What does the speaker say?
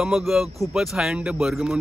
मग खूपच हाय एंड बर्गमोंट.